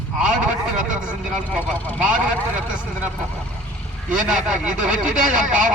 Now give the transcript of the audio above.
ஆடு வெட்டி ரத்தத்தை சிந்தினால் போகாது, மாடு வெட்டி ரத்தம் சிந்தினால் போகாது. ஏன்னாக்கா இதை வெட்டிட்டா என் பாவம்.